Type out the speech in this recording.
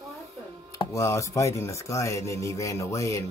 What happened? Well, I was fighting this guy and then he ran away and.